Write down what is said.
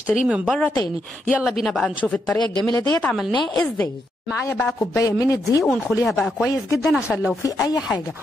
نشتريه من بره تاني. يلا بينا بقى نشوف الطريقة الجميلة ديت عملناه إزاي. معايا بقى كوباية من الدقيق ونخليها بقى كويس جدا عشان لو في اي حاجة.